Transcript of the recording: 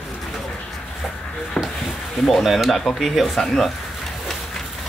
Cái bộ này nó đã có ký hiệu sẵn rồi.